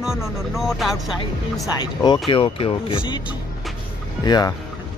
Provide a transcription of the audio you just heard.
No, not outside, inside. Okay. You sit. Yeah.